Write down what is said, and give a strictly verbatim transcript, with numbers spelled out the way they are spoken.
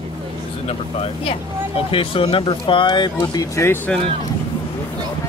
Is it number five? Yeah. Okay, so number five would be Jason.